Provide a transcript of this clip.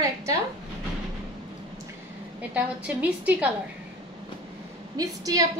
একটা, এটা হচ্ছে মিষ্টি কালার, মিষ্টি আপু।